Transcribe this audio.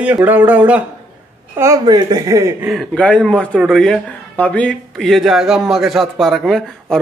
उड़ा उड़ा उड़ा, अब बेटे गाइस मस्त उड़ रही है। अभी ये जाएगा अम्मा के साथ पार्क में और।